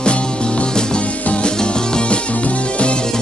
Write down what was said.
(no speech)